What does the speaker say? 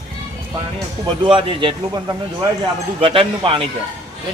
પાણી આખું બધું આ જેટલું પણ તમને જોવાય છે, આ બધું ગટરનું પાણી છે. એટલે.